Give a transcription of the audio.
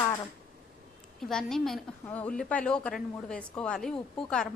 కారం, ఇవన్నీ ఉల్లిపాయలు ఒక 2-3 వేసుకోవాలి. ఉప్పు కారం.